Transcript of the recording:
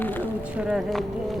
Вчора.